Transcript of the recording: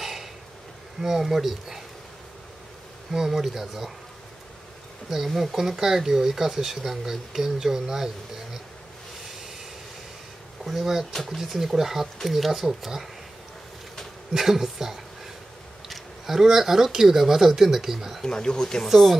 もう無理。もう無理だぞ。だからもうこの海竜を生かす手段が現状ないんだよね。これは着実にこれ張って逃がそうか。でもさ、アロキューが技打てんだっけ今。今両方打てます。そう。